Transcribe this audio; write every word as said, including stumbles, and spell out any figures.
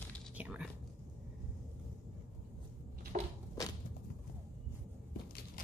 Camera.